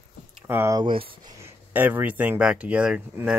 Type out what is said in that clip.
With everything back together.